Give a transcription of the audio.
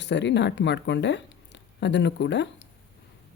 ಸರಿ ನಾಟ್ ಮಾಡಿಕೊಂಡೆ, ಅದನ್ನು ಕೂಡ.